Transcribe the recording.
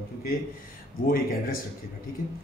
क्योंकि वो एक एड्रेस रखेगा, ठीक है।